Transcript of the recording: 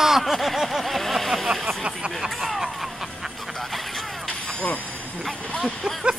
Oh.